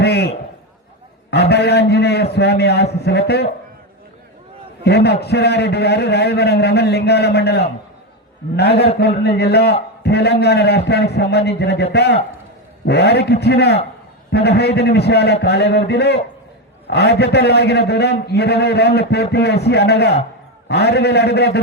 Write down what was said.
శ్రీ అభయాంజనేయ స్వామి ఆశీస్సులతో ఎం అక్షరారెడ్డి గారు, రాయవరం గ్రామం, లింగాల మండలం, నాగర్ కర్నూలు జిల్లా, తెలంగాణ రాష్ట్రానికి సంబంధించిన జత. వారికి ఇచ్చిన 15 నిమిషాల కాల వ్యవధిలో ఆ జత లాగిన దూరం 20 రౌండ్లు పూర్తి చేసి, అనగా 6000 అడుగుల.